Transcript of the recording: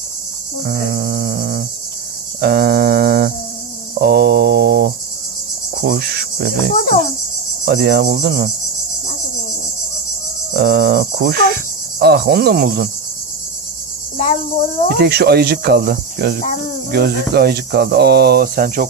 O kuş, bebek. Buldum. Hadi ya, buldun mu? Bak bebek. Kuş. Ah, onu da mı buldun? Ben bunu. Bir tek şu ayıcık kaldı. Gözlüklü ayıcık kaldı. Aa, sen çok